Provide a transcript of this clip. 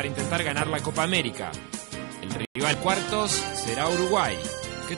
Intentar ganar la Copa América. El rival cuartos será Uruguay, que